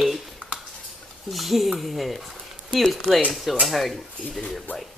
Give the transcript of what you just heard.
Yes. He was playing so hard he ate it white.